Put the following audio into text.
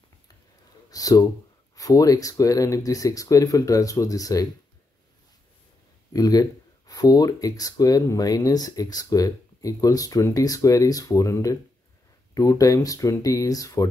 So 4x square, and if this x square, if I transpose this side, you'll get 4x square minus x square equals 20 square is 400, 2 times 20 is 40.